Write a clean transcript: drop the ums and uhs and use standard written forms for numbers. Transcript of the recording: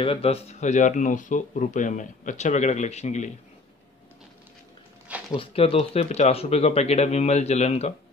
10,900 रुपये में। अच्छा पैकेट है कलेक्शन के लिए। उसके बाद दोस्तों 50 रुपये का पैकेट है विमल जलन का।